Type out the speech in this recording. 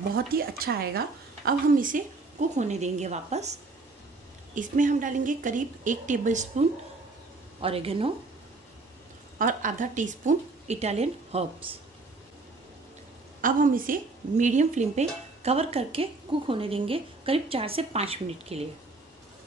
बहुत ही अच्छा आएगा। अब हम इसे कुक होने देंगे वापस। इसमें हम डालेंगे करीब 1 टेबलस्पून ऑरेगानो और आधा teaspoon Italian herbs. अब हम इसे मीडियम फ्लेम पे कवर करके कुक होने देंगे करीब 4 से 5 मिनट के लिए।